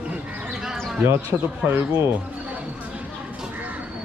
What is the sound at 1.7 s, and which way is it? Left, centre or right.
Speech, right.